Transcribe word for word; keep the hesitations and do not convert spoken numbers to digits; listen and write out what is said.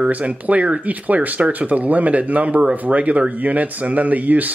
And player each player starts with a limited number of regular units, and then they use